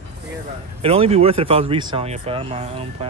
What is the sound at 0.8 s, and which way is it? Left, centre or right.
A man's voice, centre.